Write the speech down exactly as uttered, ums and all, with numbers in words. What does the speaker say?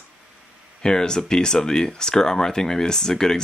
Here's a piece of the skirt armor. I think maybe this is a good example.